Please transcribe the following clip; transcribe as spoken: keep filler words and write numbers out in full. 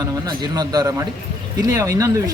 ಜೀರ್ಣೋದ್ಧಾರ ಮಾಡಿ ಇಲ್ಲಿಯ ಇನ್ನೊಂದು.